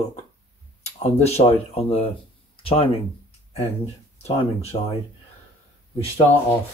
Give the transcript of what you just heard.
Look, on this side, on the timing side, we start off.